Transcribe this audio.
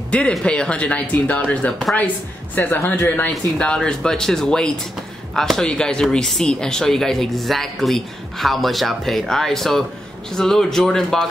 Didn't pay $119. The price says $119, but just wait. I'll show you guys the receipt and show you guys exactly how much I paid. All right, so just a little Jordan box.